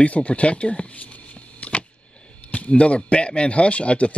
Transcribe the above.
Lethal Protector. Another Batman Hush. I have to